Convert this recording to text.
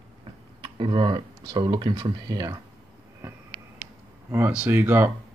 Right, so looking from here. Right, so you got